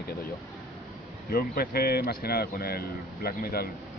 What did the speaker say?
Quedo yo. Yo empecé más que nada con el black metal.